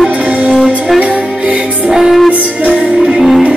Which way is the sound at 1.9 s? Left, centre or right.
Centre.